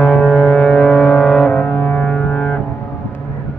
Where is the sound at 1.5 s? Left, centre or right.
Left.